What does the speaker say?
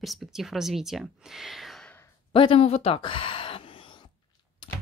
перспектив развития. Поэтому вот так.